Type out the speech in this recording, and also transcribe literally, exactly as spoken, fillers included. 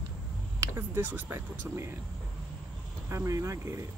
It's disrespectful to men. I mean, I get it.